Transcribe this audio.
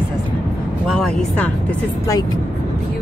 Wow, Aisa, this is like